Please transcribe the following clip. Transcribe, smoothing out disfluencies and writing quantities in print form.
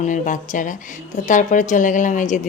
বাচ্চারা। তো তারপরে চলে গেলাম এই যে।